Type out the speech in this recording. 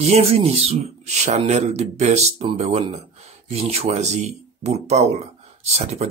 Byenvini sou chanèl The Best Number One nan. Vin chwazi boul pa w la. Sa depan.